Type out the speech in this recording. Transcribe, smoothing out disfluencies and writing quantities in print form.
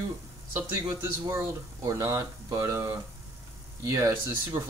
Something with this world or not, but yeah, it's a super.